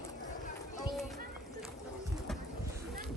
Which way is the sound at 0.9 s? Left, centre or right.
Centre.